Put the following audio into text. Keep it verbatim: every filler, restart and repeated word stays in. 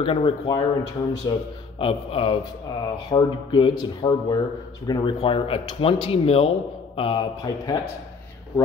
We're gonna require in terms of, of, of uh, hard goods and hardware, so we're gonna require a twenty mil uh, pipette. We're